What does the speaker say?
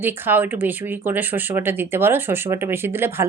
যদি খাও একটু বেশি বেশি করে সর্ষে বাটা দিতে পারো, সর্ষে বাটা বেশি দিলে ভালো।